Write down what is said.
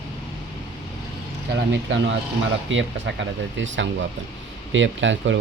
चला मित्रांनो, आज तुम्हाला PF कसा काढायचा ते सांगू आपण. PF transfer.